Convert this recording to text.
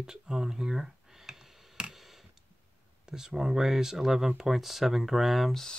On here. This one weighs 11.7 grams.